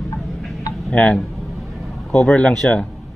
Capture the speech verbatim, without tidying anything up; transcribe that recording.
Ayan. Cover lang siya.